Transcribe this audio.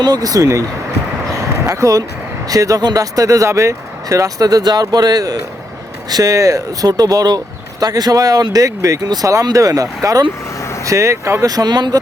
কোনো কিছুই নেই। এখন সে যখন রাস্তাতে যাবে, সে রাস্তাতে যাওয়ার পরে সে ছোট বড় তাকে সবাই এখন দেখবে, কিন্তু সালাম দেবে না, কারণ সে কাউকে সম্মান।